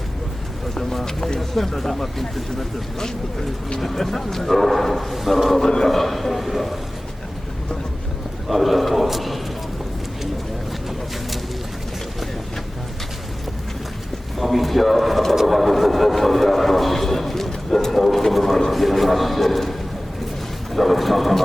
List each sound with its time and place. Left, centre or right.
0.7 s speech: centre
3.8 s speech: centre
5.1 s a man's voice: centre
5.6 s a man's voice: left
5.9 s a man's voice: centre
8.4 s a man's voice: centre
10.7 s a sound: centre
14.3 s a sound: centre
18.7 s a man's voice: centre
20.7 s a man's voice: centre